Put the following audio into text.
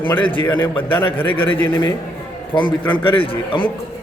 મળેલ છે અને બધાના ઘરે ઘરે જઈને મેં ફોર્મ વિતરણ કરેલ છે. અમુક.